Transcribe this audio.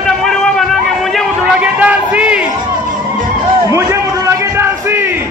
Muliwa banange, muje mutulage dansi, muje mutulage dansi.